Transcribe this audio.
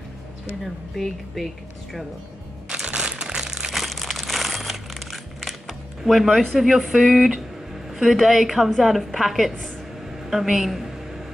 It's been a big, big struggle. When most of your food for the day comes out of packets, I mean,